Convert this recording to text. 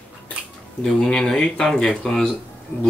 근데 우니는 1단계 또는.